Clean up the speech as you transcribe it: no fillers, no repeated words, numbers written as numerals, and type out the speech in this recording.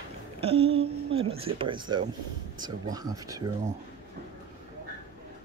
I don't see a price though, so we'll have to.